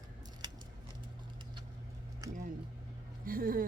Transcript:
Yan.